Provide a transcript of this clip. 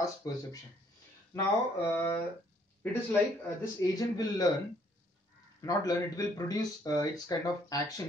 Perception. Now it is like this agent will learn, not learn, it will produce its kind of action.